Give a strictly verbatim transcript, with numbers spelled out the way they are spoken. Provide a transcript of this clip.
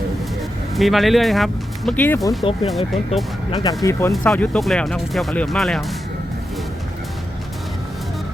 มีมาเรื่อยๆนะครับ เมื่อกี้นี่ฝนตกพี่น้องเอ้ยฝนตก หลังจากที่ฝนเศร้าหยุดตกแล้วนักท่องเที่ยวก็เริ่มมาแล้ว